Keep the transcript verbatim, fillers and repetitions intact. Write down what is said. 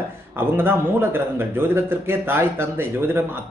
அவங்க தான் மூல கிரகங்கள். ஜோதிடத்திற்கே தாய் தந்தை. ஜோதிடம்.